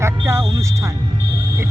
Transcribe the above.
একটা অনুষ্ঠান।